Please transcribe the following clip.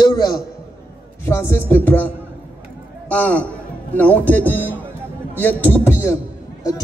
Ewura Francis Pepra a n'ahotadi yɛ 2 p.m.